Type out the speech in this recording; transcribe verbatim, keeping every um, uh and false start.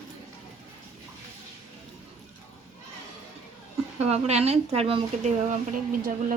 હવે આપણે આને ઝાડમાં મૂકી દઈએ. હવે આપણે બીજા ગુલાબ.